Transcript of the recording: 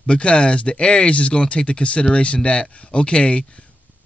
Because the Aries is going to take the consideration that, okay,